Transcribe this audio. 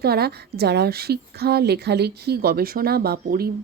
কারা? যারা শিক্ষা, লেখালেখি, গবেষণা বা।